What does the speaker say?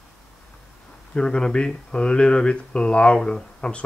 You're gonna be a little bit louder. I'm sorry.